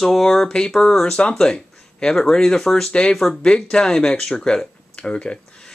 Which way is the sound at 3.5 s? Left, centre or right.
Centre.